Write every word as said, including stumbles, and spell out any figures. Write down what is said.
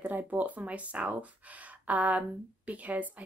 That I bought for myself, um, because I